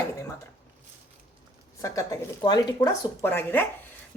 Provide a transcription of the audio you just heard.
ಆಗಿದೆ ಮಾತ್ರ, ಸಖತ್ತಾಗಿದೆ. ಕ್ವಾಲಿಟಿ ಕೂಡ ಸೂಪರ್ ಆಗಿದೆ.